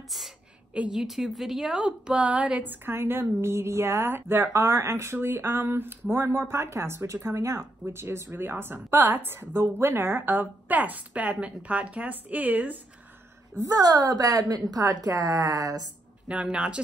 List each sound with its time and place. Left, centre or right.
0.1 s a woman's voice: centre
0.7 s a woman's voice: centre
1.0 s a woman's voice: centre; by 2.7 s right
2.7 s a woman's voice: right
13.6 s a woman's voice: right
16.3 s a woman's voice: centre